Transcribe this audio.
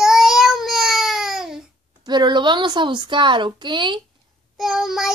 Pero lo vamos a buscar, ¿ok? Pero.